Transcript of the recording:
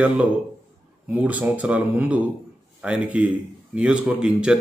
3 సంవత్సరాల ముందు ఆయనకి నియోజకవర్గ ఇన్ఛార్జ్.